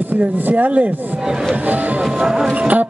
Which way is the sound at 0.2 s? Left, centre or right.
Right.